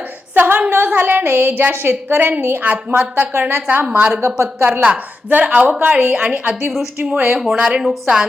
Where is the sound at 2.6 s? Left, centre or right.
Right.